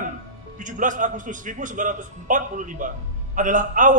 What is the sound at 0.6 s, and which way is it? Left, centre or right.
A man's voice, right.